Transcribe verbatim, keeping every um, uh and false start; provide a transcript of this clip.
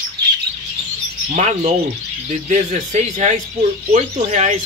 Manon, de dezesseis reais por oito reais.